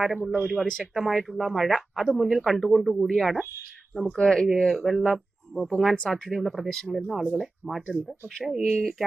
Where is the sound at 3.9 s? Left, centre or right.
Centre.